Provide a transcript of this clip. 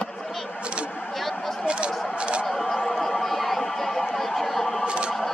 Я вот после этого самолета я сделал кое-что.